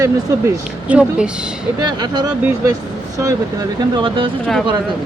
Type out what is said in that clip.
এমনি 24, 24। এটা 18, 20, 22 সবাই পেতে পারবে। এখানে রবার দেওয়া আছে, ছোট করা যাবে।